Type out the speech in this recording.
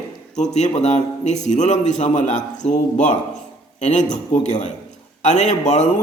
તો તે પદાર્થની શિરોલંબ દિશામાં લાગતું બળ એને ધક્કો કહેવાય અને એ બળનું.